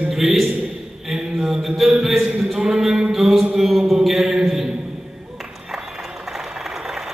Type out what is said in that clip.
Greece, and the third place in the tournament goes to Bulgarian team.